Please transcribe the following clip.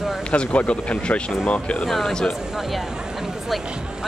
Hasn't quite got the penetration in the market at the moment, has it? No, it doesn't, not yet. I mean, because like,